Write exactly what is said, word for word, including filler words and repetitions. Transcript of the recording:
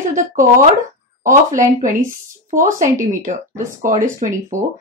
So the chord of length twenty-four centimeter, this chord is twenty-four.